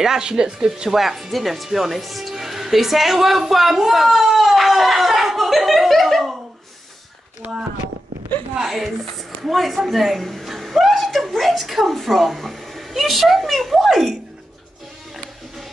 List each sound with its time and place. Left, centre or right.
0.0 s speech: centre
8.6 s a woman's voice: centre